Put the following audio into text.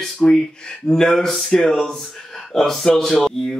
Squeak, no skills of social. You.